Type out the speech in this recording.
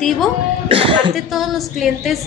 Y aparte todos los clientes.